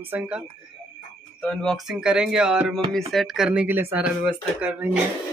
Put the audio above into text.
Samsung का। तो unboxing करेंगे और मम्मी सेट करने के लिए सारा व्यवस्था कर रही है।